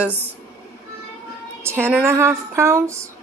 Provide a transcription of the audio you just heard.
Is 10.5 pounds.